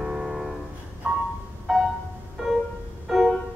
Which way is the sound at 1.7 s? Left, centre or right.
Centre.